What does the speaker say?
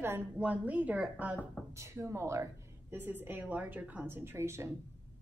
1 liter of 2 molar. This is a larger concentration.